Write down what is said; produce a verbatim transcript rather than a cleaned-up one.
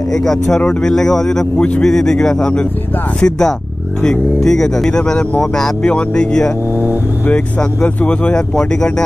एक अच्छा रोड मिलने के बाद भी ना कुछ भी नहीं दिख रहा सामने। सीधा सीधा, ठीक ठीक है चल। ना मैंने मैप भी ऑन नहीं किया, तो एक अंकल सुबह सुबह शायद पॉटी करने।